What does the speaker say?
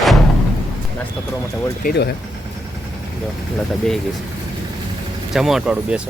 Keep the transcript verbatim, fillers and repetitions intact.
નાસ્તો કરવા માટે હોલ્ટ કર્યો છે. જો, લતા બેસી ગઈ છે. જમાવટવાળું બેસો.